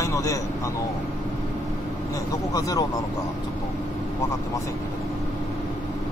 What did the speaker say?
いので、ね、どこがゼロなのかちょっと分かってませんけど。